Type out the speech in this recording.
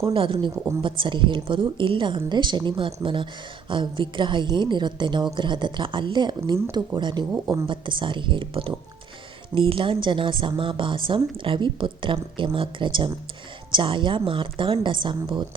ಕೊಂಡಾದರೂ ನೀವು 9 ಸರಿ ಹೇಳ್ಬೋದು. ಇಲ್ಲ ಅಂದರೆ ಶನಿ ಮಹಾತ್ಮನ ವಿಗ್ರಹ ಏನಿರುತ್ತೆ ನವಗ್ರಹದ ಹತ್ರ ಅಲ್ಲೇ ನಿಂತು ಕೂಡ ನೀವು 9 ಸಾರಿ ಹೇಳ್ಬೋದು. ನೀಲಾಂಜನ ಸಮಾಭಾಸಂ ರವಿಪುತ್ರಂ ಯಮಾಗ್ರಜಂ ಛಾಯಾ ಮಾರ್ತಾಂಡ ಸಂಭೂತ.